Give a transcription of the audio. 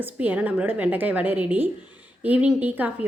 கிறிஸ்பியான நம்மளோட வெண்டைக்காய் வடை ready. Evening tea coffee.